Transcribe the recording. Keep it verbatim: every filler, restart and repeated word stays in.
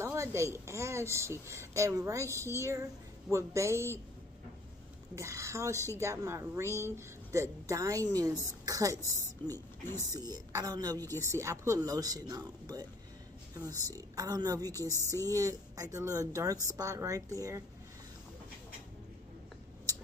Lord, they ashy. And right here with babe, how she got my ring, the diamonds cuts me. You see it. I don't know if you can see. I put lotion on, but let me see. I don't know if you can see it, like the little dark spot right there.